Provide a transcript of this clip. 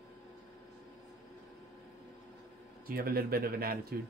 Do you have a little bit of an attitude?